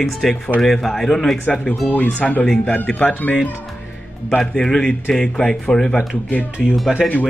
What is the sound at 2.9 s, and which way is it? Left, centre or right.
Speech, centre.